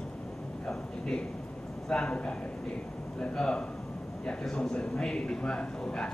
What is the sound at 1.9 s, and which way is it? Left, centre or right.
Speech, left.